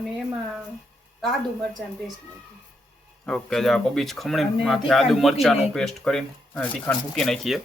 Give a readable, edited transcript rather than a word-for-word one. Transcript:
અને એમાં આદુ મરચાં પેસ્ટ નાખી. ઓકે, જો આ કોબીજ ખમણી માથે આદુ અને તીખાને ભૂકી મરચાંનું પેસ્ટ કરીને અને તીખાને ભૂકી નાખીએ.